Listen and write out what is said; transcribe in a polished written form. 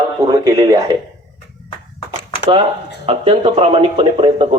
पूर्ण केलेली आहे. अत्यंत प्रामाणिकपणे प्रयत्न करू.